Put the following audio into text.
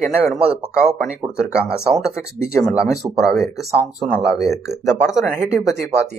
என்ன வேணுமோ அது பக்காவா பண்ணி கொடுத்துருக்காங்க. Sound effects, BGM எல்லாமே சூப்பராகவே இருக்கு. சாங்ஸும் நல்லாவே இருக்கு. இந்த படத்தோட நெகட்டிவ் பத்தி பார்த்தீங்கன்னா